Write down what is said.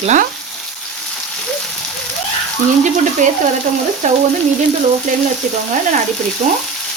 நீங்கள் இஞ்சி பூண்டு பேஸ்ட் வதக்கும் போது ஸ்டவ் வந்து medium to low ஃப்ளேமில் வச்சுக்கோங்க, இல்லைன்னா அடி பிடிக்கும்.